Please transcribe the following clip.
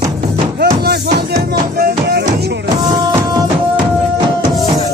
Vai fazer mal.